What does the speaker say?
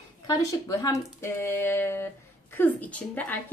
Karışık bu. Hem kız içinde erkek.